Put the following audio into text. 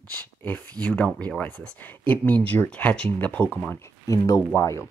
If you don't realize this, it means you're catching the Pokemon in the wild.